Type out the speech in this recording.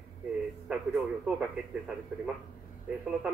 自宅療養等が決定されております。そのため